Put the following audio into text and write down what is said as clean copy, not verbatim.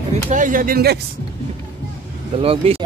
Resize din guys. Dalawang bis.